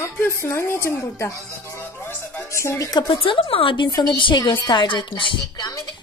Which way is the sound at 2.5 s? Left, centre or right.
Left.